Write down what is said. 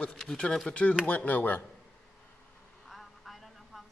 With Lieutenant Fattouh, who went nowhere. I don't know how.